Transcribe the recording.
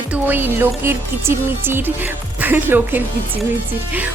তো ওই লোকের কিচিরমিচির।